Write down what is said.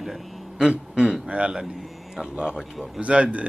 Dɛ a y'a ladege. Allahu akbar. Ustaz.